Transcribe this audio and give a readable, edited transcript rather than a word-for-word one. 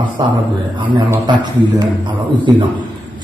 သၣ်ထီၣ်ပှဲၤ အါန့ၢ်အလီၢ်တၢ်ချံလၢအလီၤအုၣ်သ့နီၤ.